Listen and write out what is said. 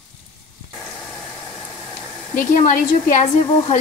देखिए हमारी जो प्याज है वो